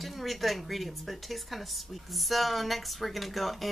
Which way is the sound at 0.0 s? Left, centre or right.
Centre.